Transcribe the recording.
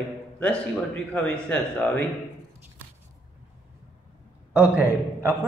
Let's see what Dream Company says, sorry. Okay, I'll